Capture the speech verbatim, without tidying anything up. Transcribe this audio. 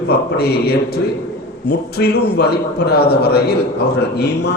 அப்படியே ஏற்றி முற்றிலும் வழிபடாத வரையில் அவர்கள் ஈமான்.